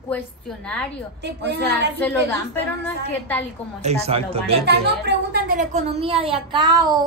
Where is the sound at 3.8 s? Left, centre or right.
Centre.